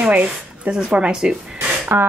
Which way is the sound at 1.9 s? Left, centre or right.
Right.